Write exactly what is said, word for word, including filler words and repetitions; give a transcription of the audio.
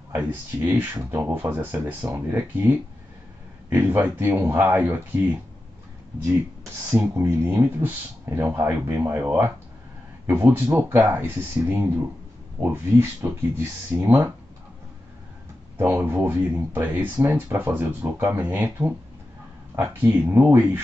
A este eixo. Então vou fazer a seleção dele aqui. Ele vai ter um raio aqui de cinco milímetros, ele é um raio bem maior. Eu vou deslocar esse cilindro, o visto aqui de cima. Então eu vou vir em Placement para fazer o deslocamento. Aqui no eixo.